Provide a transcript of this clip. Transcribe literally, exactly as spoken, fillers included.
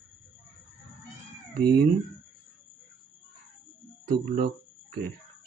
বিন তুগলককে।